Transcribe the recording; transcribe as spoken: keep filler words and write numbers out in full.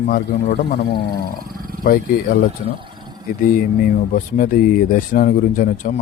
మార్గంలో కూడా మనము పైకి వెళ్ళొచ్చును. ఇది మేము బస్సు మీద ఈ దర్శనాన్ని గురించి అని వచ్చాము.